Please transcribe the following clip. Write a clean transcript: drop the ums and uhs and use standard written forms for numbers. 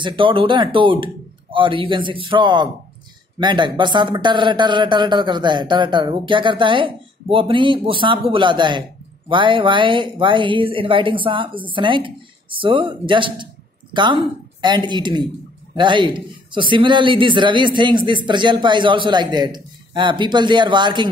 जैसे टोड होता है ना, टोड, और you can say frog, मेंढक, बरसात में टर टर टर टर करता है, टर टर। वो क्या करता है? वो सांप को बुलाता है। Why he is inviting snake? So just come and eat me, right? So similarly, this Ravi thinks this Prajalpa is also like that. People, they are working.